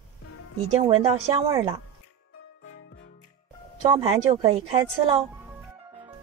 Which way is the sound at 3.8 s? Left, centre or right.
Centre.